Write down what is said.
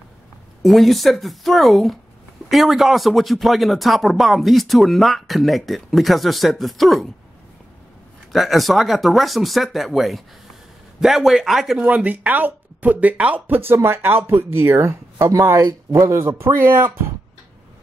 When you set it to through, irregardless of what you plug in the top or the bottom, these two are not connected because they're set to through. And so I got the rest of them set that way. That way I can run the outputs of my output gear of my, whether it's a preamp,